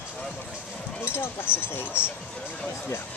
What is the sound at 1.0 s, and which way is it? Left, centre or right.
Speech, left.